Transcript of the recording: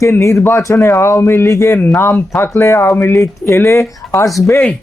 নির্বাচনে আওয়ামী লীগের নাম থাকলে আওয়ামী লীগ এলে আসবেই।